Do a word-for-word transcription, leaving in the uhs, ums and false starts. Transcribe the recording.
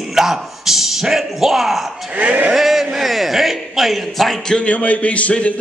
Said what? Amen. Amen. Thank you. And you may be seated.